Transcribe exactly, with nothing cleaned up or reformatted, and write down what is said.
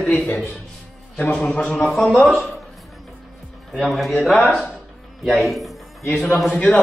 Tríceps. Hacemos como si fuesen unos fondos. Veamos aquí detrás y ahí. Y es otra posición.